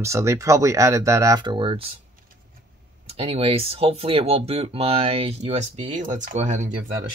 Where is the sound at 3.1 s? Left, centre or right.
Right.